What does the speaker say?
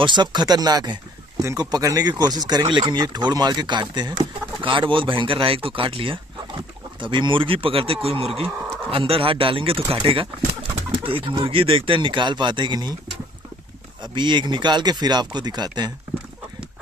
और सब खतरनाक है। तो इनको पकड़ने की कोशिश करेंगे, लेकिन ये ठोड़ मार के काटते हैं। काट बहुत भयंकर रहा है, एक तो काट लिया। तभी मुर्गी पकड़ते, कोई मुर्गी अंदर हाथ डालेंगे तो काटेगा। तो एक मुर्गी देखते हैं निकाल पाते कि नहीं। अभी एक निकाल के फिर आपको दिखाते हैं।